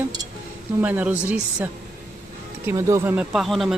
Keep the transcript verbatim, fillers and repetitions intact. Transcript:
Ну, у мене розрісся такими довгими пагонами.